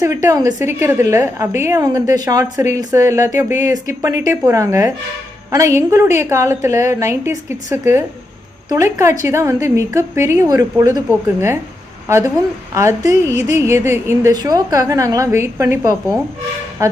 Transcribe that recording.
விட்டு அவங்க சிரிக்கிறது இல்லை. அப்படியே அவங்க இந்த ஷார்ட்ஸ், ரீல்ஸு எல்லாத்தையும் அப்படியே ஸ்கிப் பண்ணிகிட்டே போகிறாங்க. ஆனால் எங்களுடைய காலத்தில் 90s கிட்ஸுக்கு தொலைக்காட்சி தான் வந்து மிகப்பெரிய ஒரு பொழுதுபோக்குங்க. அதுவும் அது இது எது இந்த ஷோக்காக நாங்களாம் வெயிட் பண்ணி பார்ப்போம்.